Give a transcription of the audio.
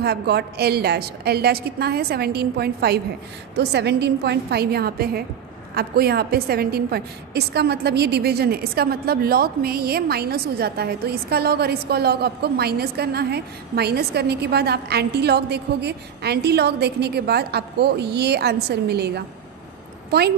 Have got L dash. L dash कितना है? 17.5 है, तो 17.5 यहाँ पे है। आपको यहाँ पे 17 पॉइंट, इसका मतलब ये डिवीजन है, इसका मतलब लॉग में ये माइनस हो जाता है, तो इसका लॉग और इसका लॉग आपको माइनस करना है। माइनस करने के बाद आप एंटी लॉग देखोगे, एंटी लॉग देखने के बाद आपको ये आंसर मिलेगा। पॉइंट।